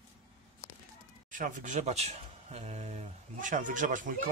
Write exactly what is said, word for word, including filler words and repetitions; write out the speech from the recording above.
Musiałem wygrzebać, yy, musiałem wygrzebać mój